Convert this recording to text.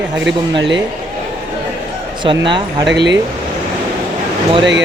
Hagaribommanahalli, Sonna, Hadagali, Moregere.